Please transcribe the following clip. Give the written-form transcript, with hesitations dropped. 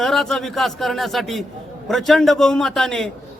शहराचा विकास करण्यासाठी प्रचंड बहुमताने.